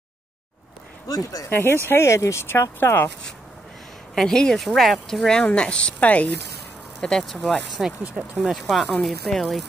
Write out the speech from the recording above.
Look at that. Now his head is chopped off, and he is wrapped around that spade. But that's a black snake. He's got too much white on his belly.